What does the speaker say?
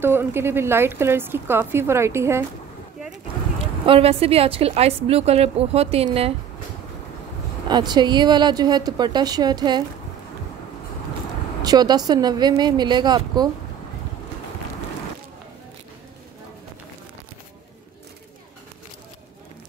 तो उनके लिए भी लाइट कलर्स की काफ़ी वैरायटी है। और वैसे भी आजकल ice blue colour बहुत इन है। अच्छा, ये वाला जो है दुपट्टा शर्ट है, 1490 में मिलेगा आपको।